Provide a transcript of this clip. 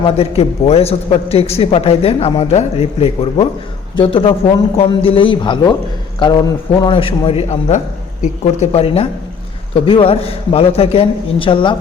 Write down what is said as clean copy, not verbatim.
আমাদেরকে ভয়েস অথবা টেক্সটে পাঠাই দেন, আমরা রিপ্লাই করব। যতটা ফোন কম দিলেই ভালো, কারণ ফোন অনেক সময় আমরা পিক করতে পারি না। তো ভিউয়ার ভালো থাকেন ইনশাল্লাহ।